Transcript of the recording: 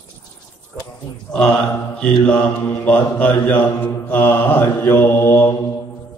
Aciraṃ vatayaṃ kāyo.